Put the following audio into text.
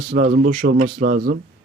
Lazım, boş olması lazım.